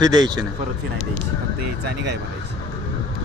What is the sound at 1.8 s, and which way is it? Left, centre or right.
Speech, right.